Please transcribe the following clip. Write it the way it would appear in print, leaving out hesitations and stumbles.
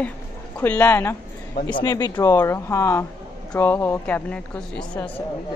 खुला है ना, इसमें भी ड्रॉ, हाँ ड्रॉ हो कैबिनेट को इस तरह से।